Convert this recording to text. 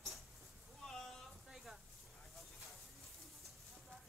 这个。